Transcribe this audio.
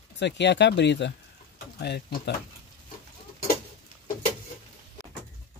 Isso aqui é a cabrita. Aí como tá.